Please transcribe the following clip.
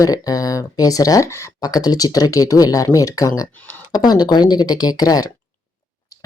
பேசுகிறார். பக்கத்தில் சித்திரகேது எல்லாருமே இருக்காங்க. அப்போ அந்த குழந்தைகிட்ட கேட்குறார்.